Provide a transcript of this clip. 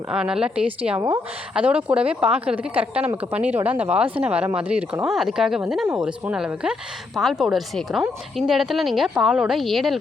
நல்லா டேஸ்டியாகவும் அதோட கூடவே பார்க்குறதுக்கு கரெக்டாக நமக்கு பன்னீரோட அந்த வாசனை வர மாதிரி இருக்கணும். அதுக்காக வந்து நம்ம ஒரு ஸ்பூன் அளவுக்கு பால் பவுடர் சேர்க்குறோம். இந்த இடத்துல நீங்கள் பாலோட ஏடல்